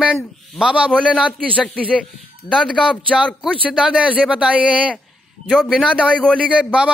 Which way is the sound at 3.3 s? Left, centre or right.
Centre.